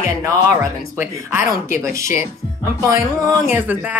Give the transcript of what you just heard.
Sayonara than split. I don't give a shit. I'm fine long as the